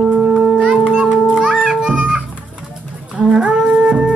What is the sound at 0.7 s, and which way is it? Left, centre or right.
Children playing, centre.